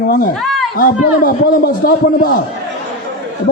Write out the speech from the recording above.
வாங்க. போதும்பா போதும்பா, ஸ்டாப் பண்ணுப்பா.